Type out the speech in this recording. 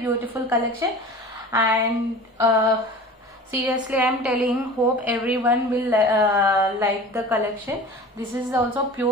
Beautiful collection, and seriously I am telling, hope everyone will like the collection. This is also pure.